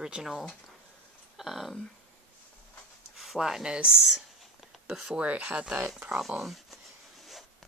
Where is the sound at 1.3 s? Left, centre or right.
Centre.